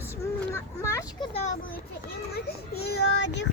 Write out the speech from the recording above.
Машка добриться, и мы ее.